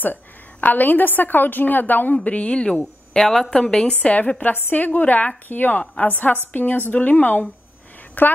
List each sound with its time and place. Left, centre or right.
0.0 s a woman's voice: left
2.2 s a woman's voice: left
2.8 s a woman's voice: centre
4.0 s a woman's voice: left
4.6 s a woman's voice: left
8.2 s a woman's voice: left